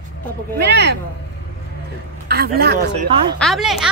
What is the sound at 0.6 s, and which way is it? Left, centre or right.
Speech, right.